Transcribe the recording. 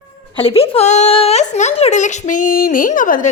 Hello peepers, நாங்களோட Lakshmi. நீங்கள்.